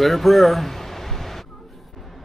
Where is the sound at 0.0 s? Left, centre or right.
Centre.